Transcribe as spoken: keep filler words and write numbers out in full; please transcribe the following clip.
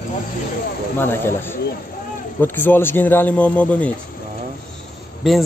Mana akalar. O'tkazib olish generalniy muammo bo'lmaydi. Benzin.